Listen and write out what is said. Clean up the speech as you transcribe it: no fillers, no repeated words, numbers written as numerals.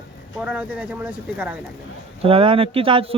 पोरं नव्हते, त्याच्यामुळे सुट्टी करावी लागली. तर दादा, नक्कीच आज.